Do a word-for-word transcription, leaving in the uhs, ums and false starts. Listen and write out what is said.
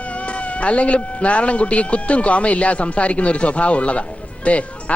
അല്ലെങ്കിലും നാരായണൻകുട്ടിക്ക് കുത്തും കോമയില്ലാതെ സംസാരിക്കുന്ന ഒരു സ്വഭാവം ഉള്ളതാ. ദേ.